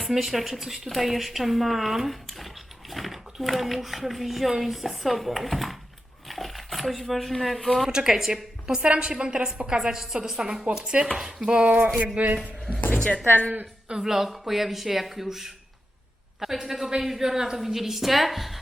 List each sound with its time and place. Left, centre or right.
0.0 s a child's voice: centre
6.2 s a sound: centre
7.4 s a child's voice: centre
7.9 s a woman's voice: centre
8.8 s a woman's voice: right
11.6 s a man's voice: right
12.4 s speech: centre
13.8 s speech: right
14.1 s a woman's voice: centre